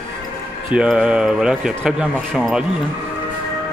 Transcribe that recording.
Qui a très bien marché en rallye, hein.